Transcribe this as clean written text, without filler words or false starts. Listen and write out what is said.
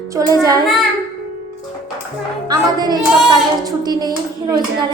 চলে যায়। আমাদের এইসব কাজের ছুটি নেই, রোজগার।